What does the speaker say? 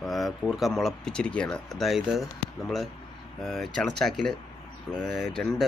കൂർക്ക മുളപ്പിച്ചിരിക്കുകയാണ്. അതായത് നമ്മൾ ചണച്ചാക്കിൽ രണ്ട്